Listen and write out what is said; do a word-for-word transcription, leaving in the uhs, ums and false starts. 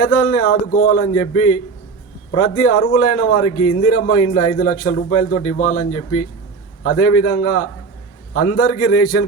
పేదల్ని ఆదుకోవాలని చెప్పి ప్రతి అర్హులైన వారికి ఇందిరమ్మ ఇండ్లు ఐదు లక్షల రూపాయలతో ఇవ్వాలని చెప్పి, అదేవిధంగా అందరికీ రేషన్.